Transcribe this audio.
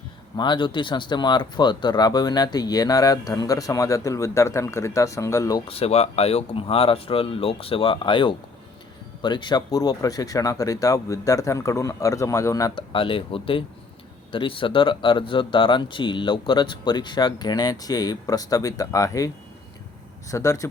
महाज्योती संस्थेमार्फत राबविण्यात येणाऱ्या धनगर समाजातील विद्यार्थ्यांकरिता संघ लोकसेवा आयोग, महाराष्ट्र लोकसेवा आयोग परीक्षा पूर्व प्रशिक्षणाकरिता विद्यार्थ्यांकडून अर्ज मागवण्यात आले होते. तरी सदर अर्जदारांची लवकरच परीक्षा घेण्याचे प्रस्तावित आहे. सदरची.